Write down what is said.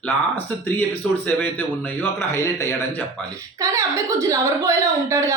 Last 3 episodes ఏవైతే ఉన్నాయో అక్కడ హైలైట్ అయ్యాడని చెప్పాలి. కానీ అబ్బాయి కొంచెం లవర్ బాయ్ లా ఉంటాడు.